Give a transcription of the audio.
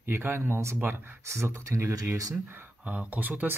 Екі айнымалысы бар сызықтық теңдеулер жүйесін қосу тәсілі.